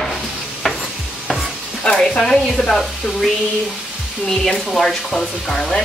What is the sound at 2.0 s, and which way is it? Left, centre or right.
Speech, centre.